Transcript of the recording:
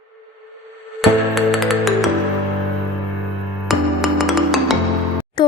তো।